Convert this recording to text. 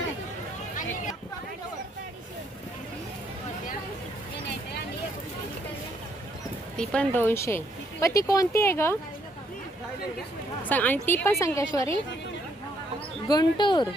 ती पण 200. पण ती कोणती आहे ग? आणि ती पण संकेश्वरी गुंटूर.